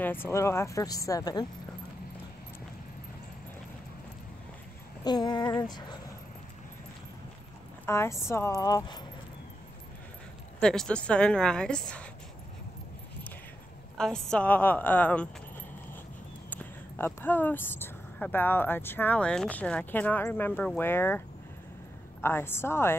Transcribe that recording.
It's a little after 7. And I saw, there's the sunrise. I saw a post about a challenge, and I cannot remember where I saw it.